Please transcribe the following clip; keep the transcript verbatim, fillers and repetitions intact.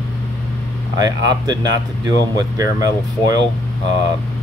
I opted not to do them with bare metal foil. Uh,